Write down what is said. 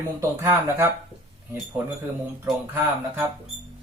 มุมตรงข้ามนะครับ เหตุผลก็คือมุมตรงข้ามนะครับ